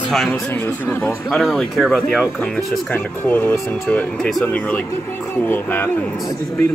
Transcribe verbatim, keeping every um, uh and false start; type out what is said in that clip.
Time listening to the Super Bowl. I don't really care about the outcome, it's just kind of cool to listen to it in case something really cool happens.